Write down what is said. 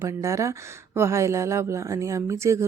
भंडारा वाहायला लावला आणि आम्ही जे घर.